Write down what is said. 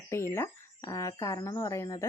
കട്ടിയില്ല. കാരണം എന്ന് പറയുന്നത്.